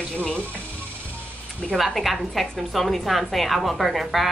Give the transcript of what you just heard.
Me, because I think I've been texting him so many times saying I want burger and fries.